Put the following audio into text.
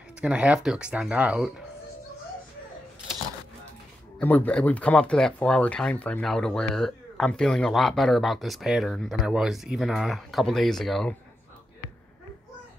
It's going to have to extend out. And we've come up to that 4-hour time frame now to where I'm feeling a lot better about this pattern than I was even a couple days ago.